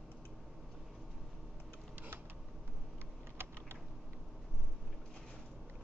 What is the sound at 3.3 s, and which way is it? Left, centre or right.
Typing, right.